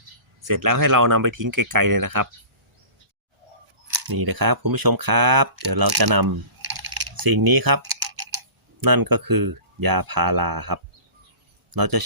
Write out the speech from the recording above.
เสร็จแล้วให้เรานำไปทิ้งไกลๆเลยนะครับ นี่นะครับคุณผู้ชมครับ เดี๋ยวเราจะนำสิ่งนี้ครับ นั่นก็คือยาพาราครับ เราจะ